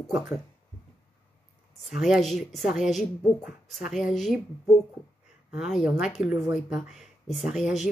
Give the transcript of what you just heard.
Quoique, ça réagit beaucoup, ça réagit beaucoup. Hein, il y en a qui ne le voient pas, mais ça réagit.